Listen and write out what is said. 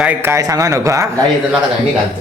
काय काय सांगा नको हा. गाडी येतं माका मी घालतो.